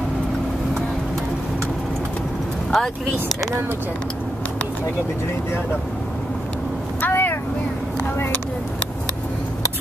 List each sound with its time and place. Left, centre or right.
2.7 s speech: centre
7.0 s vehicle: left